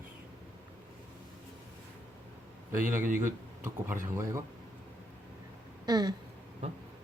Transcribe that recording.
야, 이나 이거 덮고 바로 잔 거야 이거? 응. 어?